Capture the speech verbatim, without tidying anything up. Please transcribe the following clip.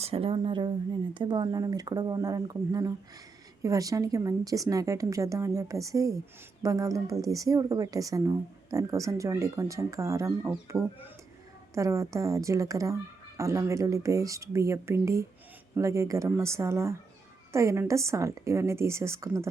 ఎలా ఉన్నారు? నేనైతే బాగున్నాను, మీరు కూడా బాగున్నారు అనుకుంటున్నాను. ఈ వర్షానికి మంచి స్నాక్ ఐటెం చేద్దామని చెప్పేసి బంగాళదుంపలు తీసి ఉడకబెట్టేశాను. దానికోసం చూడండి, కొంచెం కారం, ఉప్పు, తర్వాత జీలకర్ర, అల్లం వెల్లుల్లి పేస్ట్, బియ్యపిండి, అలాగే గరం మసాలా, తగినంత సాల్ట్, ఇవన్నీ తీసేసుకున్న.